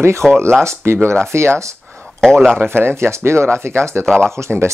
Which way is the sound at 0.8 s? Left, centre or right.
Right.